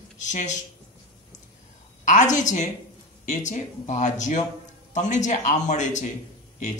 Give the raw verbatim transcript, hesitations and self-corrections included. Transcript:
શેષ. આ જે છે એ છે ભાજ્ય. તમને જે આ મળે છે એ.